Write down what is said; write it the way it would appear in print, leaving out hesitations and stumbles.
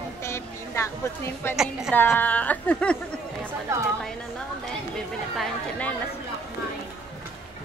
Tepi, naubos na yung paninda. Kaya pala hindi tayo nanood eh. Bibili tayong tsinelas.